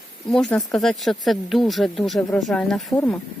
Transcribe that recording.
Можна сказати, що це дуже-дуже врожайна форма.